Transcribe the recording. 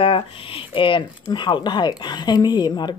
Maxaa la dhahay, caleemihii.